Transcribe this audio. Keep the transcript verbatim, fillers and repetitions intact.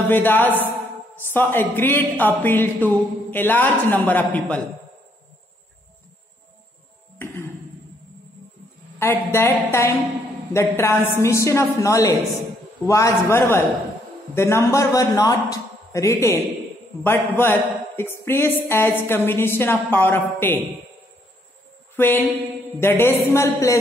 Vedas saw a great appeal to a large number of people. At that time, the transmission of knowledge was verbal. The number were not written but were expressed as combination of power of ten. When the decimal place